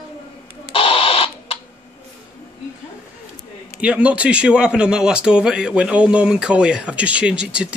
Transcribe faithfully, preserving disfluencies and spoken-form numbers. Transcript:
Yeah, I'm not too sure what happened on that last over. It went all Norman Collier. I've just changed it to